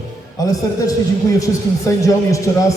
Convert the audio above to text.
Ale serdecznie dziękuję wszystkim sędziom jeszcze raz.